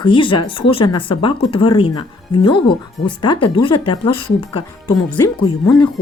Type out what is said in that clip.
Хижа, схожа на собаку тварина. В нього густа та дуже тепла шубка, тому взимку йому не холодно.